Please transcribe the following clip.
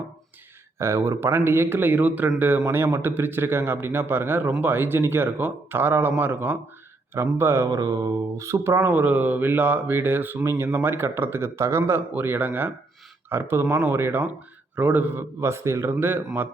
ஒரு 12 ஏக்கரில் 22 மனையாக மட்டும் பிரிச்சிருக்காங்க அப்படின்னா பாருங்கள், ரொம்ப ஹைஜீனிக்காக இருக்கும், தாராளமாக இருக்கும். ரொம்ப ஒரு சூப்பரான ஒரு வில்லா வீடு, ஸ்விம்மிங் இந்த மாதிரி கட்டுறதுக்கு தகுந்த ஒரு இடங்க. அற்புதமான ஒரு இடம். ரோடு வசதியிலிருந்து.